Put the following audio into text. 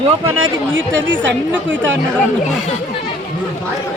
ಜೋಪಾನಾಗಿ ನೀರು ತಂದು ಸಣ್ಣ ಕುಯ್ತಾವ ನೋಡೋನು.